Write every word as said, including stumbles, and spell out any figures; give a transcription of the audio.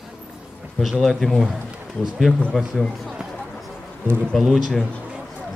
Пожелать ему успехов во всем, благополучия.